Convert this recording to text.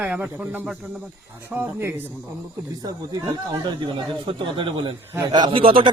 আমার phone number tone number সব নিয়ে গেছে। আমরা তো বিচারপতি, খালি কাউন্টার দিবেন না, যেটা সত্য কথাটা বলেন। আপনি কত টাকা?